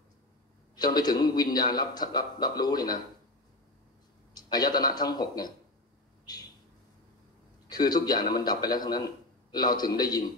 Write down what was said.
จนไปถึงวิญญาณรับรู้นี่นะ อายตนะทั้งหกเนี่ย คือทุกอย่างนะมันดับไปแล้วทั้งนั้นเราถึงได้ยิน